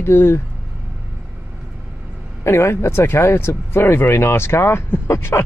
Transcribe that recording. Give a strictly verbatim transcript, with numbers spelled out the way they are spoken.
Do. Anyway, that's okay. It's a very, very nice car. I'm trying